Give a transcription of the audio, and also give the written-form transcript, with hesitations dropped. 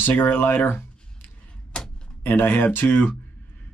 Cigarette lighter, and I have two